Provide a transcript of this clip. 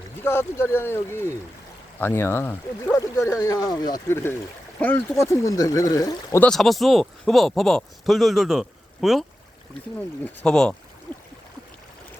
네가 하던 자리 아니야 여기. 아니야. 네가 하던 자리 아니야. 왜 안 그래? 바늘 똑같은 건데 왜 그래? 어, 나 잡았어. 봐봐, 봐봐. 덜덜덜덜. 보여? 이게 생각나는 봐봐.